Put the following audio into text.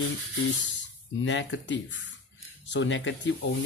Is negative. So negative only.